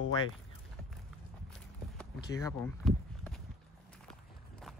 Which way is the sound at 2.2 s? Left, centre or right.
Centre.